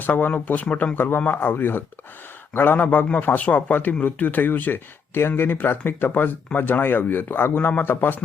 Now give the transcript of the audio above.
વસાવાનું postmortem કરવામાં આવ્યું હતું. ગળાના ભાગમાં ફાંસો આપવાથી મૃત્યુ થયું છે તે અંગેની પ્રાથમિક તપાસમાં જણાઈ આવ્યું હતું. આ ગુનામાં તપાસના